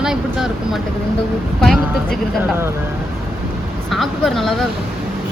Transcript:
இப்படி தான் இருக்க மாட்டேங்குது இந்த ஊர் கோயம்புத்தூர் ஜிகர்தண்டா. சாப்பிட்டு பாரு, நல்லா தான் இருக்கும்.